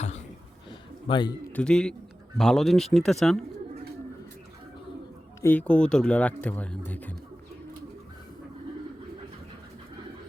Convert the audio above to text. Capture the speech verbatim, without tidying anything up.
ভাই যদি ভালো জিনিস নিতে চান এই কবুতরগুলো রাখতে পারেন। দেখেন।